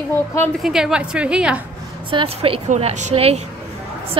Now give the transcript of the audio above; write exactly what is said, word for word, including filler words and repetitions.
Walk on, we can go right through here. So that's pretty cool actually. So.